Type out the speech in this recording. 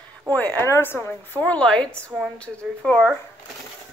Wait, I noticed something. 4 lights. 1, 2, 3, 4.